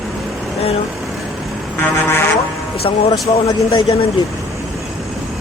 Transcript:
Ayan o. Isang oras pa ako naghintay dyan ng jeep.